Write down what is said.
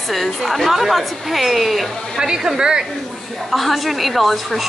I'm not about to pay. How do you convert? $108 for